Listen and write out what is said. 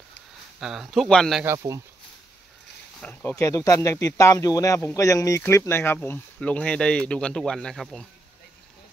ทุกวันนะครับผม โอเคทุกท่านยังติดตามอยู่นะครับผมก็ยังมีคลิปนะครับผมลงให้ได้ดูกันทุกวันนะครับผม